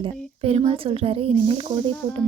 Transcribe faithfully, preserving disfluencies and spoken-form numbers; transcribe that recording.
பெருமாள் சொல்கிறாரு, இனிமேல் கோதை போட்ட.